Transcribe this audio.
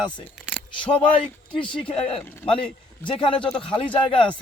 আছে, সবাই কৃষি মানে যেখানে যত খালি জায়গা আছে।